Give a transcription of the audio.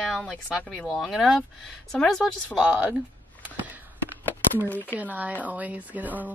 Down, like it's not gonna be long enough, so I might as well just vlog. Marika and I always get a little